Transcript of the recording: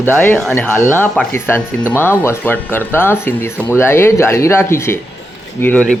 સમુદાય અને હાલના પાકિસ્તાન સિંધમાં વસવાટ કરતા સિંધી સમુદાયે જાળવી રાખી છે. બ્યુરો.